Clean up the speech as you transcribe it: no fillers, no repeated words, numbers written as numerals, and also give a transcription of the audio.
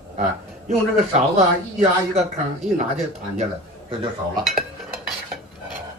啊，用这个勺子啊，一压一个坑，一拿就弹起来，这就熟了。